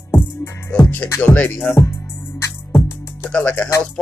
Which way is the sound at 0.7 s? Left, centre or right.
Left.